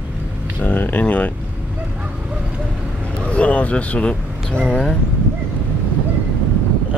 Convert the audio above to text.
So anyway, I'll just sort of turn around.